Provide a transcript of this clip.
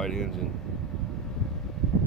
Engine.